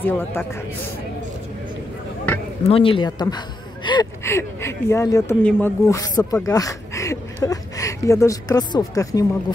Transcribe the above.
Так. Но не летом. Я летом не могу в сапогах. Я даже в кроссовках не могу.